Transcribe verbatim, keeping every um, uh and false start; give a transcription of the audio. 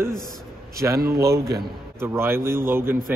Is Jen Logan, the Riley Logan family.